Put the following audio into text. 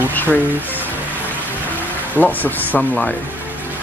Trees, lots of sunlight.